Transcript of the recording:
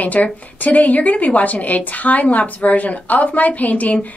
Painter. Today you're going to be watching a time-lapse version of my painting,